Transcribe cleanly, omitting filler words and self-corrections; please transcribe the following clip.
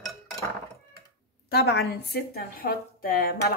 طبعا نسيت نحط.